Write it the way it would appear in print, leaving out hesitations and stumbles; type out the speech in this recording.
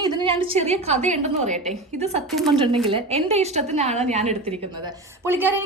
ഇതിന് ഞാനൊരു ചെറിയ കഥയുണ്ടെന്ന് പറയട്ടെ. ഇത് സത്യം പറഞ്ഞിട്ടുണ്ടെങ്കിൽ എന്റെ ഇഷ്ടത്തിനാണ് ഞാൻ എടുത്തിരിക്കുന്നത്. പുള്ളിക്കാരൻ.